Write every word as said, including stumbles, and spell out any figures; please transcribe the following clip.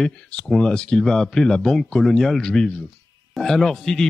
Ce qu'on a, ce qu'il va appeler la banque coloniale juive. Alors Philippe.